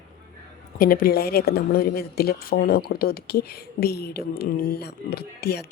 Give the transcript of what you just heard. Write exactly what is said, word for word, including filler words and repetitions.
പിന്നെ പിള്ളേരെയൊക്കെ നമ്മളൊരു വിധത്തിൽ ഫോണൊക്കെ കൊടുത്ത് ഒതുക്കി വീടും എല്ലാം വൃത്തിയാക്കി.